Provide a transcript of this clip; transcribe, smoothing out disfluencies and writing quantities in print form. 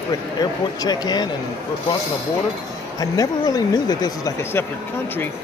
Airport check-in and we're crossing a border. I never really knew that this was like a separate country.